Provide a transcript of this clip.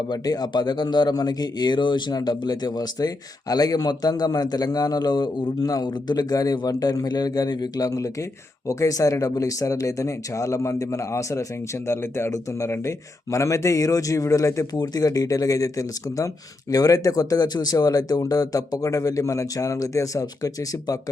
కాబట్టి ఆ పథకం ద్వారా మనకి ఏ రోజున డబ్బులు అయితే వస్తాయి. అలాగే మొత్తంగా మన తెలంగాణలో ఉన్న వృద్ధులకు కానీ, ఒంటరి మహిళలకు కానీ, వికలాంగులకి ఒకేసారి డబ్బులు ఇస్తారా లేదని చాలామంది మన ఆసరా పెన్షన్దారులు అయితే అడుగుతున్నారండి. మనమైతే ఈరోజు ఈ వీడియోలో అయితే పూర్తిగా డీటెయిల్గా అయితే తెలుసుకుందాం. ఎవరైతే కొత్తగా చూసే వాళ్ళైతే ఉంటారో తప్పకుండా వెళ్ళి మన ఛానల్ అయితే సబ్స్క్రైబ్ చేసి పక్క.